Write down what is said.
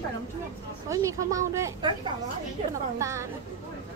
โอ้ยมีข้าวเม่าด้วย ขนมตาล